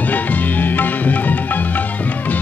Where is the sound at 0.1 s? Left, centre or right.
Left.